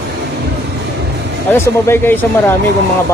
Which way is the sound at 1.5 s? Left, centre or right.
Centre.